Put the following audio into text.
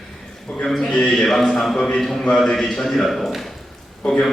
폭염 피해 예방 3법이 통과되기 전이라도 폭염.